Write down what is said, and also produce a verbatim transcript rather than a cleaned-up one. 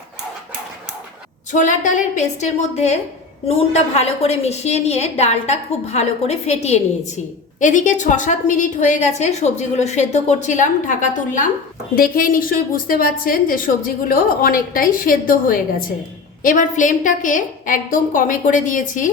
ছোলার ডালের পেস্টের মধ্যে নুনটা ভালো করে মিশিয়ে নিয়ে ডালটা খুব ভালো করে ফেটিয়ে নিয়েছি। এদিকে ছ সাত মিনিট হয়ে গেছে, সবজিগুলো সেদ্ধ করছিলাম, ঢাকা তুললাম। দেখেই নিশ্চয়ই বুঝতে পারছেন যে সবজিগুলো অনেকটাই সেদ্ধ হয়ে গেছে। এবার ফ্লেমটাকে একদম কমে করে দিয়েছি।